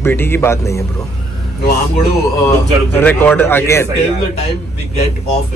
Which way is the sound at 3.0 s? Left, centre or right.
Centre.